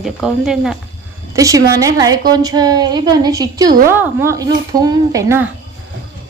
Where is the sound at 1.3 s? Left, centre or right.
Centre.